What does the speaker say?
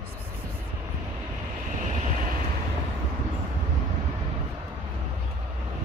(no speech)